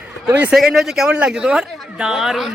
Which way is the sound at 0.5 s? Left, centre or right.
Centre.